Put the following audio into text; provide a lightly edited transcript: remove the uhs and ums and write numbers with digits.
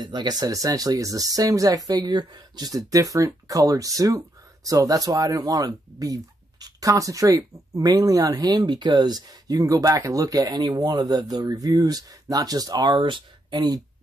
Like I said, essentially is the same exact figure, just a different colored suit. So that's why I didn't want to be concentrate mainly on him, because you can go back and look at any one of the reviews, not just ours, any